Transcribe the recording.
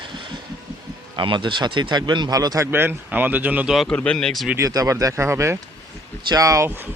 আমাদের সাথেই থাকবেন, ভালো থাকবেন, আমাদের জন্য দোয়া করবেন। নেক্সট ভিডিওতে আবার দেখা হবে। চাও।